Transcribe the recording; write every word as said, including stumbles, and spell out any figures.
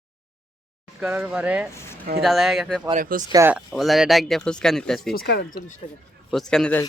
করার পরে খিদা লাগে গেছে, পরে ফুচকা ওলারে ডাক দিয়ে ফুচকা নিতেছি। ফুচকা চল্লিশ টাকা। ফুচকা নিতেছি।